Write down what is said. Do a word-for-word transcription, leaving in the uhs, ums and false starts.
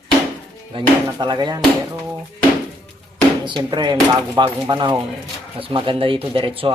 Ganyan na talaga yan. Pero eh, siyempre, bago-bagong panahon, mas maganda dito diretso.